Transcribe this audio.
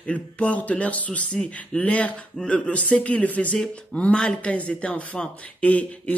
Ils portent leurs soucis, ce qui les faisait mal quand ils étaient enfants. Et